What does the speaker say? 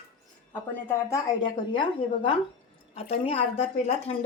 आपण आता आयडिया करूया. हे बघा, आता मी अर्धा पेला थंड.